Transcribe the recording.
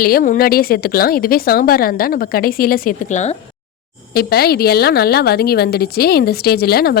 முன்னாடியே சேர்த்துக்கலாம். இதுவே சாம்பாராக இருந்தால் நம்ம கடைசியில் சேர்த்துக்கலாம். இப்போ இது எல்லாம் நல்லா வதங்கி வந்துடுச்சு. இந்த ஸ்டேஜில் நம்ம